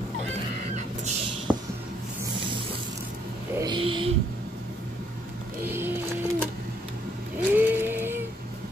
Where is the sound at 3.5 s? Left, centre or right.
Centre.